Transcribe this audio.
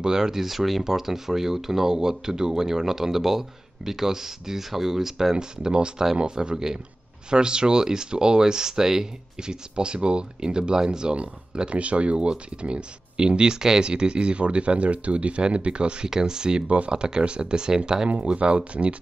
This is really important for you to know what to do when you are not on the ball, because this is how you will spend the most time of every game. First rule is to always stay, if it's possible, in the blind zone. Let me show you what it means. In this case, it is easy for defender to defend because he can see both attackers at the same time without need.